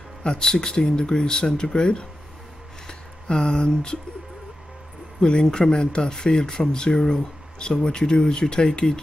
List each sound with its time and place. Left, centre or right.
0.4 s speech: left
5.2 s speech: left